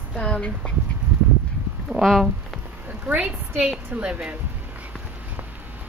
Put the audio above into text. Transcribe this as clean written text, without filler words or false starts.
Wow. A great state to live in.